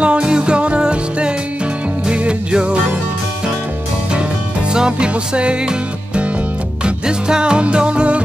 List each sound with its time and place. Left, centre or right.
0.0 s music: right
4.7 s music: right